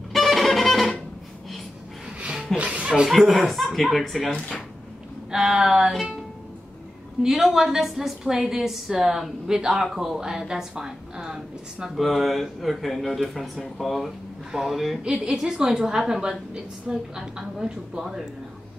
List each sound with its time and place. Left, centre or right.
0.1 s music: centre
2.5 s speech: right
3.1 s speech: centre
4.3 s speech: centre
5.3 s a woman's voice: centre
7.2 s a woman's voice: centre
12.0 s speech: centre
15.0 s a woman's voice: centre